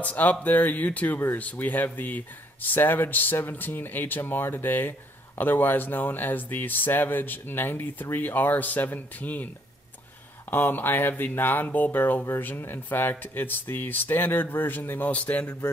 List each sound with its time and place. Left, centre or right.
0.0 s speech: centre
10.5 s speech: left